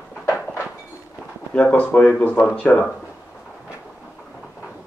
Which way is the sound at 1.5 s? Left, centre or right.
Left.